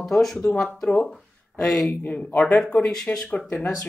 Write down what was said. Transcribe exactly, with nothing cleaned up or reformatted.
মতো শুধুমাত্র এই অর্ডার করেই শেষ করতেন না।